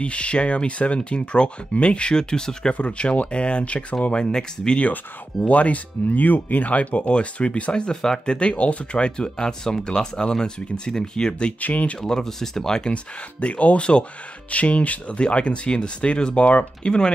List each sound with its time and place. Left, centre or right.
0.0 s speech: left
2.7 s speech: left
5.5 s speech: left
7.7 s speech: centre
8.4 s speech: left
11.6 s speech: left
12.0 s speech: centre
12.9 s speech: left